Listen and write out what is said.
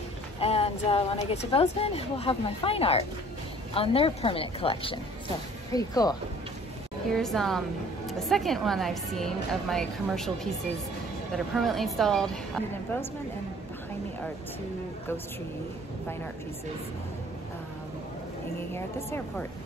And when I get to Bozeman, we'll have my fine art on their permanent collection. So pretty cool. Here's the second one I've seen of my commercial pieces that are permanently installed in Bozeman, and behind me are two Ghost Tree fine art pieces hanging here at this airport.